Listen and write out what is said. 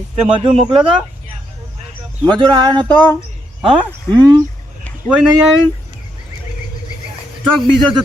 તે મજૂર મોકલો તો. મજૂર આવ્યો નતો. હા. હમ. કોઈ નહીં આવ્યું? ચોક બીજો.